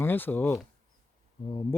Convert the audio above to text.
이용해서.